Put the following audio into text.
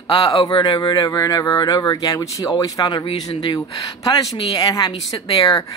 Over and over and over and over and over again, which he always found a reason to punish me and have me sit there.